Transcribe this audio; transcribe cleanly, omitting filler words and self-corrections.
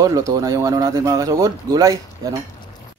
Luto na yung ano natin mga kasugod, gulay. Yan o.